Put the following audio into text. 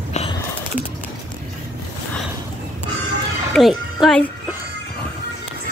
Wait, guys.